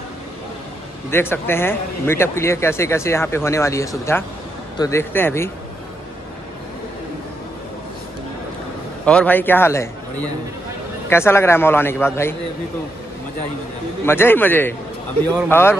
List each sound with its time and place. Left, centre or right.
1.1 s speech: centre
9.0 s speech: centre
11.1 s speech: centre
14.0 s speech: centre